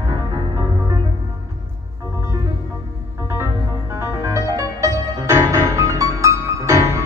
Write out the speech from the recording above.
(no speech)